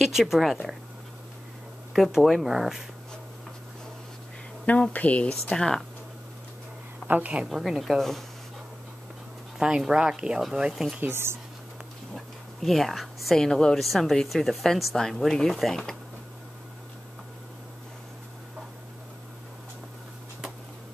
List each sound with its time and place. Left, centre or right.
0.0 s speech: centre
2.0 s speech: centre
4.9 s speech: left
5.3 s speech: centre
7.1 s a woman's voice: right
7.4 s speech: centre
9.6 s speech: centre
11.0 s speech: right
12.6 s speech: centre